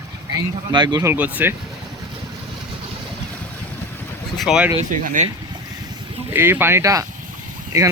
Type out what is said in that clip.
ভাই গোসল করছে। তো সবাই রয়েছে এখানে। এই পানিটা।